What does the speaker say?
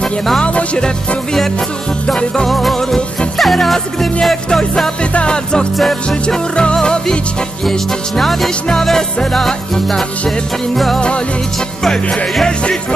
Niemało źrebców, jebców do wyboru. Teraz, gdy mnie ktoś zapyta, co chcę w życiu robić, jeździć na wieś, na wesela i tam się pindolić. Będzie jeździć.